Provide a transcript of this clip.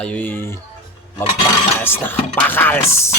Tayo'y magpakals na. Pakals!